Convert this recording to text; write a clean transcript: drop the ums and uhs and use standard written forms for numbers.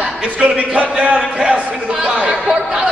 It's going to be cut down and cast into the fire. Cortado.